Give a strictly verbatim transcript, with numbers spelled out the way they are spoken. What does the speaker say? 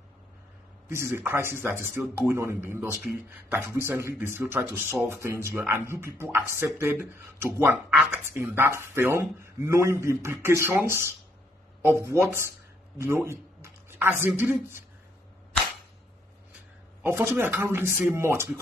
This is a crisis that is still going on in the industry, that recently they still try to solve things, and you people accepted to go and act in that film, knowing the implications of what, you know, it, as in didn't. Unfortunately, I can't really say much because.